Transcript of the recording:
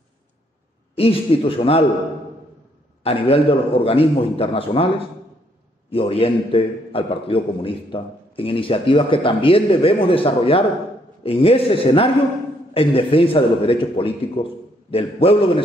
institucional a nivel de los organismos internacionales y oriente al Partido Comunista en iniciativas que también debemos desarrollar en ese escenario en defensa de los derechos políticos del pueblo venezolano.